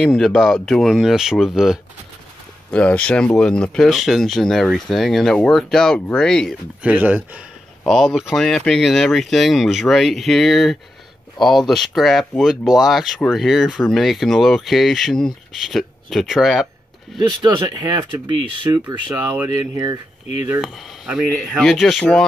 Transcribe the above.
About doing this with the assembling the pistons and everything, and it worked out great because all the clamping and everything was right here. All the scrap wood blocks were here for making the locations to trap. This doesn't have to be super solid in here either. I mean, it helps. You just want